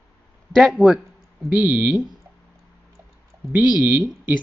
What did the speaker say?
That would be BE is